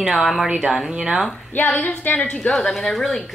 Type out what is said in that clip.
You know, I'm already done, you know? Yeah, these are standard to-goes. I mean, they're really good.